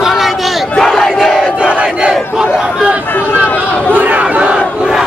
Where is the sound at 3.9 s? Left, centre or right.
Right.